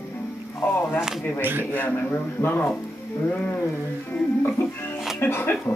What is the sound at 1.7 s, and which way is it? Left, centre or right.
Speech, left.